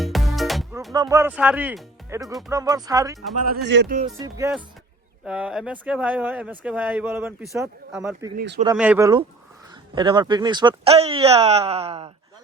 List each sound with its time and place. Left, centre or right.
0.0 s music: centre
0.9 s speech: centre
3.4 s speech: right
4.2 s speech: centre